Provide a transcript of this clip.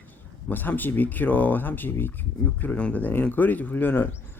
뭐 32km, 36km 정도 되는 이런 거리주 훈련을.